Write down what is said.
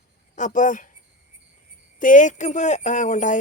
അപ്പോൾ തേക്കുമ്പോൾ ഉണ്ടായ.